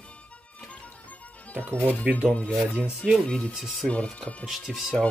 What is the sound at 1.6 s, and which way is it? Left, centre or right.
Speech, left.